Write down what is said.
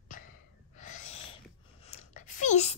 Feast.